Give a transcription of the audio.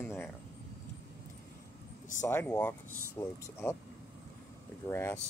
There. The sidewalk slopes up. The grass